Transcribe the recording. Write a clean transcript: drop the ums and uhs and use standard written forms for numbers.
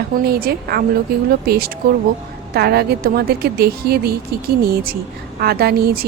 এখন এই যে আমলকিগুলো পেস্ট করব, তার আগে তোমাদেরকে দেখিয়ে দিই কী কী নিয়েছি। আদা নিয়েছি।